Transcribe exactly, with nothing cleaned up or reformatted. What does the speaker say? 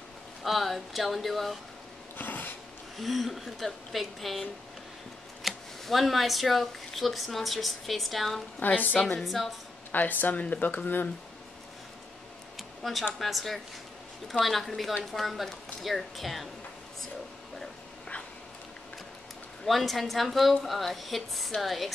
Uh, Gellenduo. The big pain. One Maestroke flips monsters face down I and saves summon. itself. I summon the Book of Moon. One Shockmaster. You're probably not going to be going for him, but you can. So, whatever. One ten Tempo uh, hits uh,